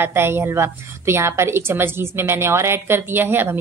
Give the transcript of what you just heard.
आता है ये हलवा। तो यहाँ पर 1 चम्मच घी इसमें मैंने और ऐड कर दिया है। अब हम